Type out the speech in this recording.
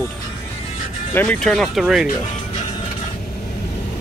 Let me turn off the radio.